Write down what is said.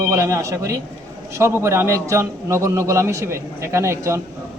বলে আমি আশা করি। সর্বোপরি আমি একজন নগণ্য গোলাম হিসেবে এখানে একজন।